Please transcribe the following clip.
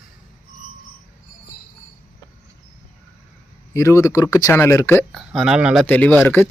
20 குறுக்கு சேனல் இருக்குது, அதனால் நல்லா தெளிவாக இருக்குது.